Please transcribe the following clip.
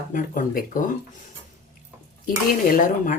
ಮಾಡ್ಕೊಳ್ಬೇಕು. ಇದೇನು ಎಲ್ಲರೂ.